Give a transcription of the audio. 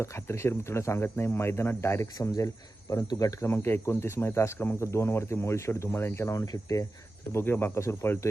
खात्रीशीर मित्रांनो सांगत नाही, मैदानात डायरेक्ट समजेल. परंतु गट क्रमांक 29मध्ये तास क्रमांक 2वरती मोलशेठ धुमाळ यांच्या नावाने चिठ्ठी आहे. तर बघूया बकासूर पळतोय.